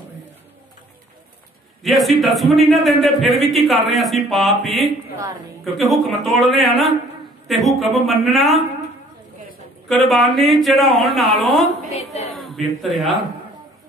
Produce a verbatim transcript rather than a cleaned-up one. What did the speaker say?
رہے ہاں۔ جے اسیں دسم نہیں نا دیندے، فیر وی کی کر رہے ہاں؟ اسیں پاپ ہی، کیونکہ حکم توڑ رہے آ نا۔ تے حکم مننا قربانی چڑھاؤن نالوں بہتر آ۔